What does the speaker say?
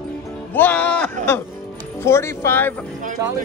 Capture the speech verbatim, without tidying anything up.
Whoa! forty-five.